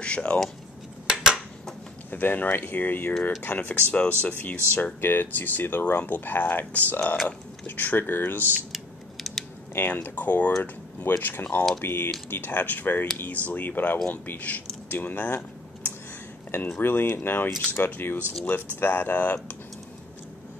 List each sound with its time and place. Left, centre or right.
0.0 s speech: left
1.0 s dishes: centre
2.0 s speech: left
9.1 s scissors: centre
9.9 s speech: left
11.8 s speech: left
16.5 s speech: left